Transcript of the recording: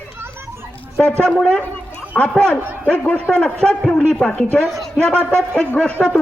त्याच्यामुळे आपण एक गोष्ट लक्षात ठेवली पाकिजे. या बाबत एक गोष्ट.